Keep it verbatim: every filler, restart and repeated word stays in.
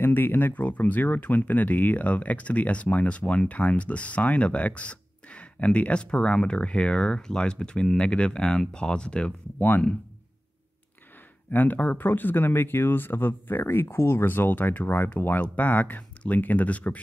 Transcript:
In the integral from zero to infinity of x to the s minus one times the sine of x, and the s parameter here lies between negative and positive one. And our approach is gonna make use of a very cool result I derived a while back, link in the description.